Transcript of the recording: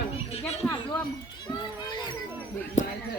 เก็บภาพรวม